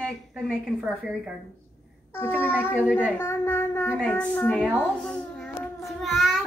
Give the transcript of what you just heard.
Been making for our fairy garden? What did we make the other day? We made snails.